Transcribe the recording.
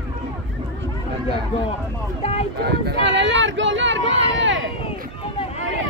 Dai, Ale, largo, largo, Ale!